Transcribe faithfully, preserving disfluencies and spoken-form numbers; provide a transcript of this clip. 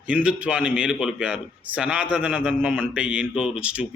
హిందుత్వాన్ని మేలుకొలిపారు. సనాతన ధర్మం అంటే ఏంటో రుచి చూపించారు.